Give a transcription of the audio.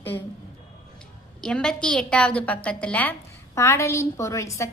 88வது பக்கத்தில் பாடலின் பொருள்.